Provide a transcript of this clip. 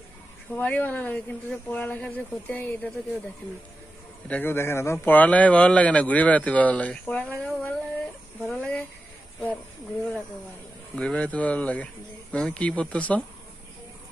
সবারই ভালো লাগে, কিন্তু যে পড়ালেখার যে ক্ষতি হয় এটা তো কেউ দেখে না। এটা কেউ দেখে না। তোমার পড়ালেখায় ভালো লাগে না ঘুরে বেড়াতে ভালো লাগে? পড়ালেখাও ভালো লাগে, আবার ঘুরে বেড়াতেও ভালো লাগে। ঘুরে বেড়াতে ভালো লাগে। তুমি কি পড়তেছো?